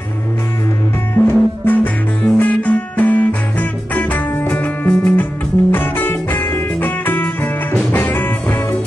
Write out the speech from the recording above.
(no speech)